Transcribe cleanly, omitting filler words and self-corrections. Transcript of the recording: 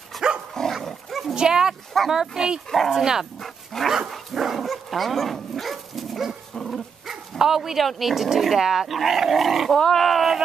Jack, Murphy, that's enough. Oh. Oh, we don't need to do that. Oh,